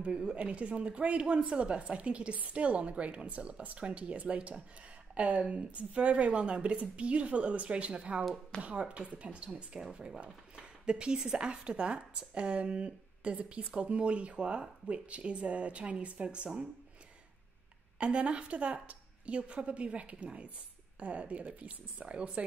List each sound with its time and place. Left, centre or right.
0.1 s speech: centre
0.4 s speech: right
17.9 s speech: right